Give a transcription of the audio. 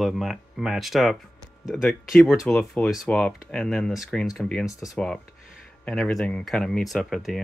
Have matched up. The keyboards will have fully swapped, and then the screens can be InstaSwapped, and everything kind of meets up at the